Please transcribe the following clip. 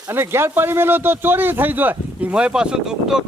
અને ઘેર પડી મેલો તો ચોરી થઈ જાય. એમાંય પાછું દુઃખ તો.